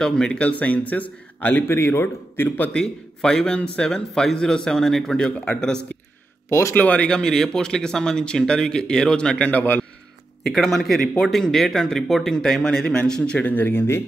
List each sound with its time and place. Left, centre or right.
0.0 s speech: centre
0.4 s speech: left
1.8 s a man's voice: left
2.7 s speech: centre
6.7 s speech: left
7.1 s speech: centre
9.5 s speech: left
10.4 s speech: centre
12.6 s a man's voice: centre
13.4 s speech: left